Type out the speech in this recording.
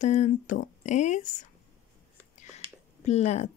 Tanto es.